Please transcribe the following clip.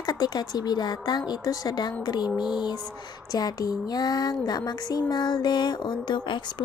Ketika Cibi datang itu sedang gerimis, jadinya nggak maksimal deh untuk explore.